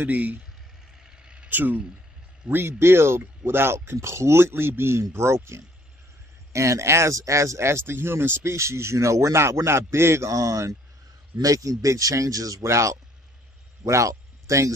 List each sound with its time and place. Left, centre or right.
0.0 s speech: right
1.0 s vehicle: centre
1.5 s a man's voice: right
3.9 s a man's voice: right
6.5 s speech: right
13.8 s a sound: right